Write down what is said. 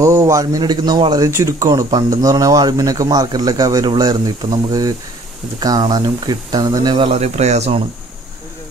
വാൾമീൻ എടുക്കുന്നത് വളരെ ചുരുക്കമാണ്. പണ്ടെന്ന് പറഞ്ഞാൽ വാൾമീനൊക്കെ മാർക്കറ്റിലൊക്കെ അവൈലബിൾ ആയിരുന്നു. ഇപ്പം നമുക്ക് ഇത് കാണാനും കിട്ടാനും തന്നെ വളരെ പ്രയാസമാണ്.